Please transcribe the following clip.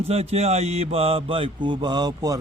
माणसाचे आई बाप, बायको, भाव, पोर.